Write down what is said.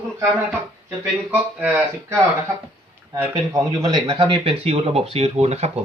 ลูกค้านะครับ จะเป็นก๊อก19นะครับเป็นของยูมาเล็กนะครับนี่เป็นซีระบบ CO2 นะครับผม